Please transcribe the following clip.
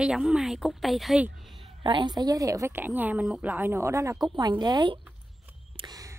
Cái giống mai cúc Tây Thi. Rồi em sẽ giới thiệu với cả nhà mình một loại nữa, đó là cúc hoàng đế.